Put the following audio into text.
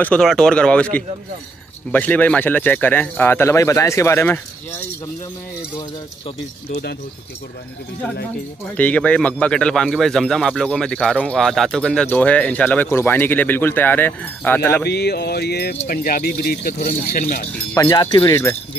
इसको थोड़ा टोर करवाओ इसकी। बछली भाई माशाल्लाह चेक करें। तला भाई बताएं इसके बारे में। ये जमजम है, ये 2024 दो दांत हो चुके हैं कुर्बानी के बिल्कुल लायक है ये। ठीक है भाई, मकबा कैटल फार्म की भाई जमजम आप लोगों में दिखा रहा हूँ। दांतों के अंदर दो है, इंशाल्लाह भाई कुर्बानी के लिए बिल्कुल तैयार है। तला और ये पंजाबी ब्रीड का थोड़ा मिक्सचर में आती है, पंजाब की ब्रीड में।